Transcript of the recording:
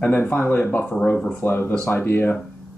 And then finally, a buffer overflow, this idea.